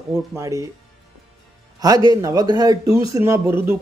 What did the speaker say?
Support ಮಾಡಿ. ಹಾಗೆ ನವಗ್ರಹ 2 ಸಿನಿಮಾ ಬರೋದು.